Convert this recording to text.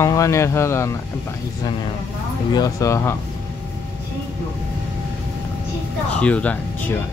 通关列车的113年5月22号，西鲁站起来。